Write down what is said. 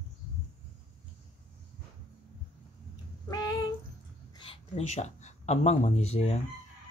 Meng. Ito siya. Amang man siya.